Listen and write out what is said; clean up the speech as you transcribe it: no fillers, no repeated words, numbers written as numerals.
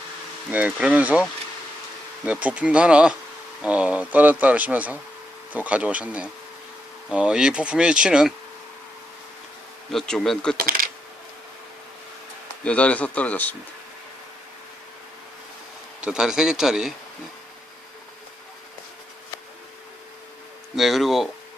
네, 그러면서 네, 부품도 하나 떨어졌다 그러시면서 또 가져오셨네요. 이 부품의 위치는 이쪽 맨 끝에 이 자리에서 떨어졌습니다. 저 다리 3개짜리. 네, 그리고